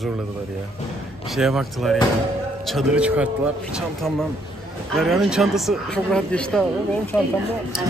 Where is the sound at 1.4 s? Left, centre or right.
Centre.